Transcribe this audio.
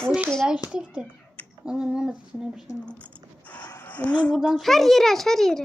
O şeyi açtık da. Onun içine bir şey mi var? Bunu buradan sonra Her yeri aç, her yeri.